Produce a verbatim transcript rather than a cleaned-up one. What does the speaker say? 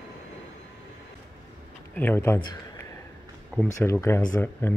Ia uitați cum se lucrează în